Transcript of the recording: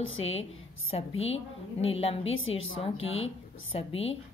से सभी निलंबी शीर्षों की सभी।